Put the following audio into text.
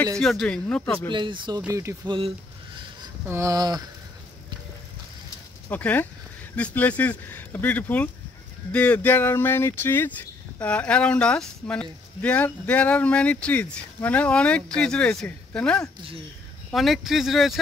You are doing, no problem. This place is so beautiful. Okay, this place is beautiful. There are many trees around us. মানে there are many trees, মানে অনেক trees রয়েছে, তাই না? জি। অনেক trees রয়েছে।